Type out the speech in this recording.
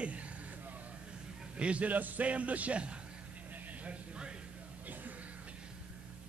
Is it a sin to shout?